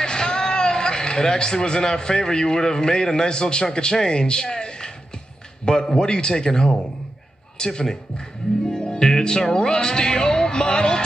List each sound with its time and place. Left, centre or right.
0.0 s a man's voice: left
5.9 s a man's voice: left
8.6 s music: left
9.5 s speech: left